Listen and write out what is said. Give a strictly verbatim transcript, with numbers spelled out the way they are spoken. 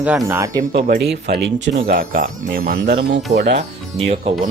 నాటింపబడి ఫలించునుగాక. మేమందరము కూడా నీ యొక్క.